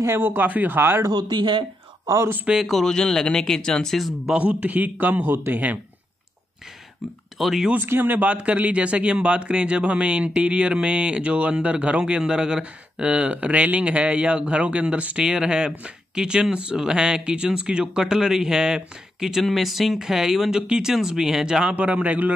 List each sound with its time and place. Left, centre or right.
0.2 s speech: right
2.4 s speech: centre
2.7 s speech: centre
4.3 s speech: right
7.3 s speech: centre
7.7 s speech: right
8.2 s speech: right
21.7 s speech: right